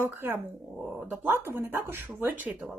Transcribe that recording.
Окрему доплату вони також вичитували.